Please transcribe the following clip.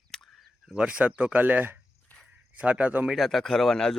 વરસાદ તો કાલે સાટા તો મળ્યા હતા ખરવાના.